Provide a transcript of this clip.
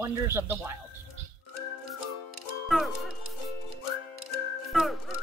Wonders of the wild.